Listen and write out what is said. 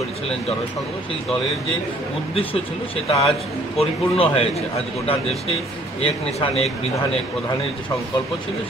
করেছিলেন জনসংঘ, সেই দলের যে উদ্দেশ্য ছিল সেটা আজ পরিপূর্ণ হয়েছে। আজ গোটা দেশে এক নিশান এক বিধান এক প্রধানের যে সংকল্প ছিল।